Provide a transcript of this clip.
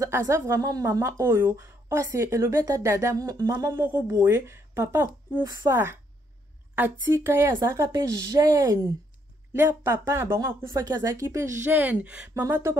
Aza vraiment mama oyo ase elobi ata dada, mama moko boye, papa akufa atika ye, azalaka mpe jeune. L'heure papa na bango akufaki, azalaki mpe jeune. Mama Top.